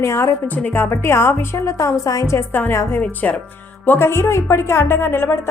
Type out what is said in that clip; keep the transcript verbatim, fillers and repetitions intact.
ఆరోపించింది కాబట్టి ఆ విషయంలో తాము సాయం చేస్తామని అభయం ఇచ్చారు. ఒక హీరో ఇప్పటికే అండగా నిలబడతా.